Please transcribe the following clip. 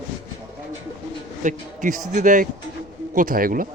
তাই কিস্তিতে দেয় কোথায় এগুলো?